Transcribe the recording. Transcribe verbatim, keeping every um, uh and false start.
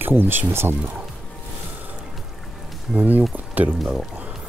興味示さんな。何を食ってるんだろう。